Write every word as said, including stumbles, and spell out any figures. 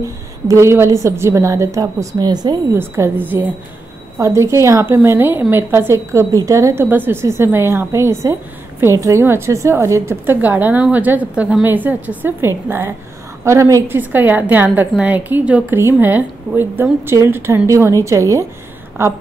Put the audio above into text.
Gravy वाली सब्जी बना रहे तो आप उसमें इसे यूज़ कर दीजिए। और देखिए यहाँ पे मैंने, मेरे पास एक बीटर है तो बस उसी से मैं यहाँ पे इसे फेंट रही हूँ अच्छे से। और ये जब तक गाढ़ा ना हो जाए तब तक हमें इसे अच्छे से फेंटना है। और हमें एक चीज़ का ध्यान रखना है कि जो क्रीम है वो एकदम चिल्ड ठंडी होनी चाहिए। आप।